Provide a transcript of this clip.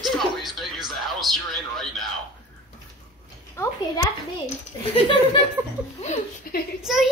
It's probably as big as the house you're in right now. Okay, that's big. So.